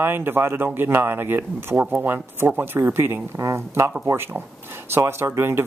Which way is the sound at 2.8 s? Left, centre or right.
Right.